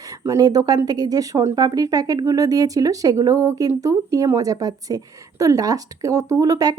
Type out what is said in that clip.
মানে দোকান থেকে যে শনপাপড়ির প্যাকেটগুলো দিয়েছিল সেগুলোও কিন্তু নিয়ে মজা পাচ্ছে। তো লাস্ট কতগুলো প্যাকেট।